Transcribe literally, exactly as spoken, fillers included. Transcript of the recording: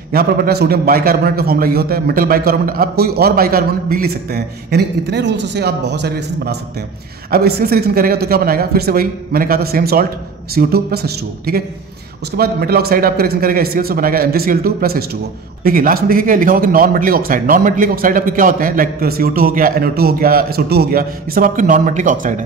यहाँ पर पता है सोडियम बाइकार्बोनेट का फॉर्मूला ये होता है, मेटल बाइकार्बोनेट, आप कोई और बाइकार्बोनेट भी ले सकते हैं, यानी इतने रूल्स से आप बहुत सारे रिएक्शन बना सकते हैं। अब H C L से रिएक्शन करेगा तो क्या बनाएगा, फिर से वही मैंने कहा था same salt C O two plus H two O, ठीक है। उसके बाद मेटल ऑक्साइड आपका रिएक्शन करेगा H C L से बनाएगा M G C L two plus H two O. देखिए लास्ट में देखिए क्या लिखा हुआ कि non metallic oxide, non metallic oxide आपके क्या होते हैं, like C O two हो गया, N O two हो गया, S O two हो गया, ये सब आपके non metallic oxide है।